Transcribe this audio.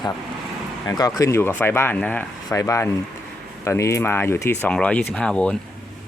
ครับ มันก็ขึ้นอยู่กับไฟบ้านนะฮะ ไฟบ้าน ตอนนี้มาอยู่ที่ 225 โวลต์